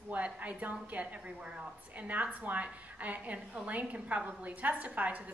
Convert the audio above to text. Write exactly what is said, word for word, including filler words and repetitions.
What I don't get everywhere else. And that's why, I, and Elaine can probably testify to the